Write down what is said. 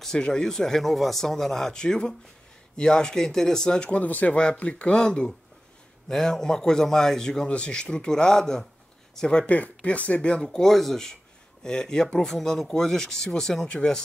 Que seja isso, é a renovação da narrativa. E acho que é interessante quando você vai aplicando, né, uma coisa mais, digamos assim, estruturada, você vai percebendo coisas e aprofundando coisas que, se você não tivesse